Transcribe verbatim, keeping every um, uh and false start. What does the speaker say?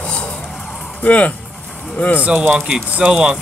Ugh. Ugh. So wonky, so wonky.